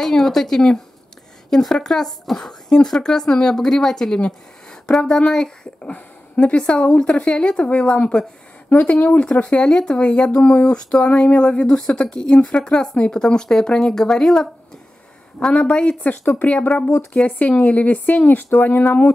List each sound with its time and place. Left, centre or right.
0.0 s a woman's voice: centre
8.6 s speech: left
9.2 s a woman's voice: left